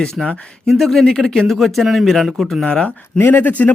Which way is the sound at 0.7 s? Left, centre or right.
Centre.